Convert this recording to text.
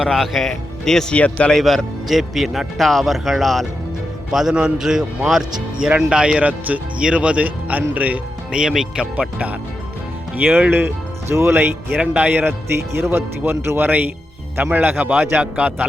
தேசிய தலைவர் JP Nadda அவர்களால் 11 மார்ச் 2020 அன்று நியமிக்கப்பட்டார். 7 ஜூலை 2021 வரை தமிழக பாஜக.